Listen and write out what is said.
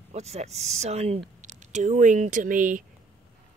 What's that sun doing to me?